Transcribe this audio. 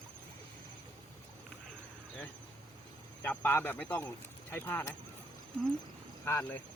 จับปลาแบบไม่ต้องใช้ผ้านะ พลาดเลย